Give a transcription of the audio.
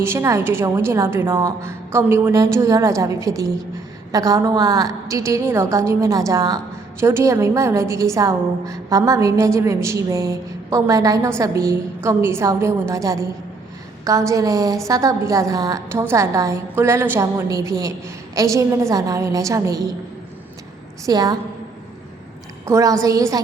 ၈နာရီကျော်ကျော်ဝန်းကျင်လောက်တွင်တော့ကုမ္ပဏီဝန်ထမ်းချို့ရောက်လာကြပြီဖြစ်သည်။၎င်းတို့ကတီတီနေသောကောင်းချင်းမျက်နှာကြောင့်ရုတ်တရက်မိမယုံလိုက်သည့်ကိစ္စကိုဘာမှမေးမြန်းခြင်းပင်မရှိဘဲပုံမှန်တိုင်းနှုတ်ဆက်ပြီးကုမ္ပဏီအဆောက်အဦထဲဝင်သွားကြသည်။ကောင်းချင်းလည်းစားတော့ပြီးကစားထုံးစံအတိုင်းကိုလက်လှုပ်ရှားမှုအနေဖြင့်အိမ်ရှိမျက်နှာစာနာတွင်လမ်းလျှောက်နေ၏။ဆရာကိုတော်စရေးဆိုင်။